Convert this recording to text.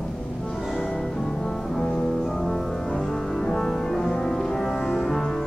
(no speech)